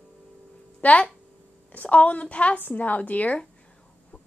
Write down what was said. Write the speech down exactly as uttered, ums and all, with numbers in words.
That's all in the past now, dear.